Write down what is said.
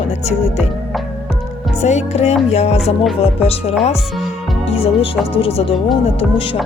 На цілий день. Цей крем я замовила перший раз і залишилась дуже задоволена, тому що